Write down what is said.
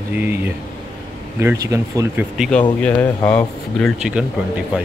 जी ये grilled chicken full 50 का हो गया है, half grilled chicken 25।